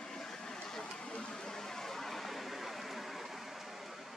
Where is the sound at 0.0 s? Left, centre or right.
Centre.